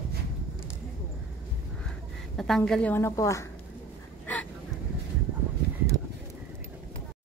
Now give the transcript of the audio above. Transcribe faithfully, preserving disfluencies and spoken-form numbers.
Natanggal yung ano ko ah.